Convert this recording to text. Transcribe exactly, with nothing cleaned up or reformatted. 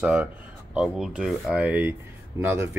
So I will do a another video.